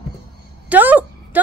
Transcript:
Don't.